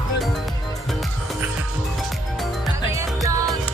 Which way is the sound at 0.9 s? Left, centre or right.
Centre.